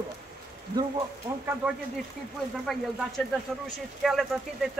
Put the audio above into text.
Drugo, on kad dođe da iskipuje drva, jel da će da se ruši skelet, a ti da se